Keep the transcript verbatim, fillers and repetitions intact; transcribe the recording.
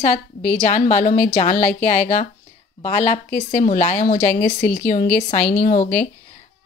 साथ बेजान बालों में जान लेके आएगा। बाल आपके इससे मुलायम हो जाएंगे, सिल्की होंगे, शाइनिंग हो गए।